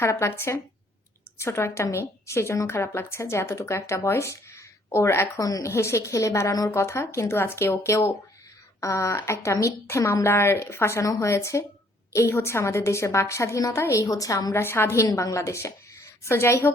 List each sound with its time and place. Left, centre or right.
0.0 s a woman's voice: left
14.5 s a woman's voice: left
15.0 s a woman's voice: left